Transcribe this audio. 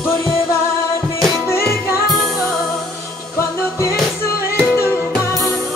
Por llevar mi pecado, y cuando pienso en tu mano.